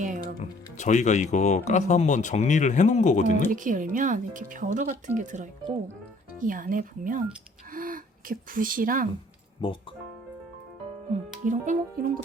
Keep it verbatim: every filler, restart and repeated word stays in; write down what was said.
여러분. 저희가 이거 까서 한번 정리를 해놓은 거거든요. 어, 이렇게 열면 이렇게 벼루 같은 게 들어있고 이 안에 보면 이렇게 붓이랑 뭐 음, 이런 어머 이런.